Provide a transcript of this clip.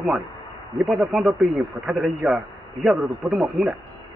光的。你把它放到背阴铺，它这个叶子都不怎么红了。